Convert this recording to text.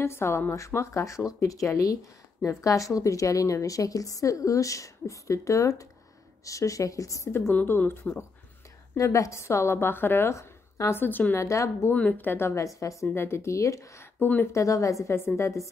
Növ, salamlaşmaq, qarşılıq birgəlik növ. Qarşılıq birgəlik növün şəkilçisi ış üstü 4, ş şəkilçisidir. Bunu da unutmuruq. Növbəti suala baxırıq. Hansı cümlədə bu mübtəda vəzifəsindədir deyir. Bu mübtəda vəzifəsindədirsə,